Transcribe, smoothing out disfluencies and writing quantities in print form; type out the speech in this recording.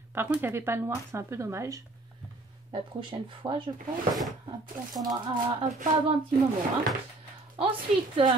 Par contre, il n'y avait pas le noir, c'est un peu dommage. La prochaine fois, je pense, pas avant un petit moment. Hein. Ensuite,